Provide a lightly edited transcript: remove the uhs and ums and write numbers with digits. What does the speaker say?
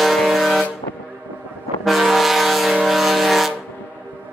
(no speech)